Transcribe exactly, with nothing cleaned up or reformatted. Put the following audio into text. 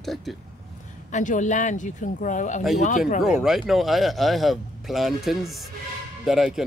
Protected. And your land you can grow, and, you are And you can grow. Growing. Right now, I, I have plantains that I can.